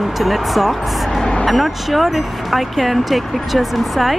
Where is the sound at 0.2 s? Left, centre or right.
Centre.